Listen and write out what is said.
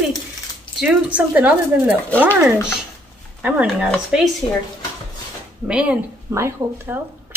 Do something other than the orange. I'm running out of space here. Man, my hotel.